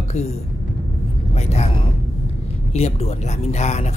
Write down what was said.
คือ ไปทาง เลียบด่วนรามอินทรานะ